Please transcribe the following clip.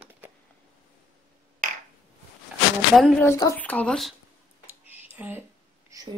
Ben biraz daha tutkal var. Şöyle.